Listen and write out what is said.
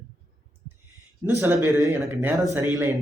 இன்னும் சில பேர் எனக்கு நேரம் சரியில்லை.